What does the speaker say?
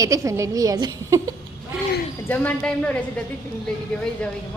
Tiffin લઈને વીયા જાય. જમવાનો ટાઈમ ન રહે, સીધા ટિફિન લઈને કે વહી જાવ.